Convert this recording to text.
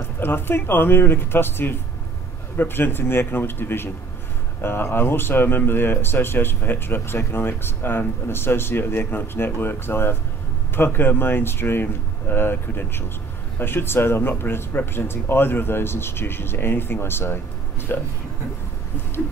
And I think I'm here in a capacity of representing the Economics Division. I'm also a member of the Association for Heterodox Economics and an associate of the Economics Network, so I have pucker mainstream credentials. I should say that I'm not representing either of those institutions in anything I say today.